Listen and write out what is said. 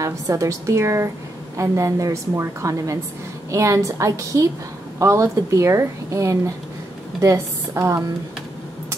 So there's beer, and then there's more condiments. And I keep all of the beer in this.